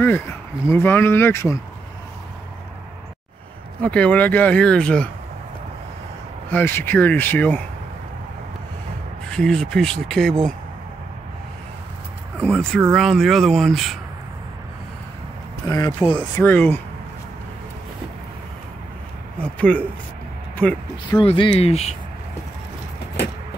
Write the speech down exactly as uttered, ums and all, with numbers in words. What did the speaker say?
All right, we move on to the next one. Okay, what I got here is a high security seal. Just use a piece of the cable. I went through around the other ones, and I'm gonna pull it through. I'll put it put it through these.